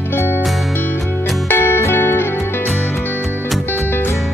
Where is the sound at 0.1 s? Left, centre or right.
Left.